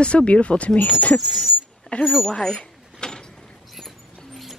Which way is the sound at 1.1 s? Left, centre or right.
Centre.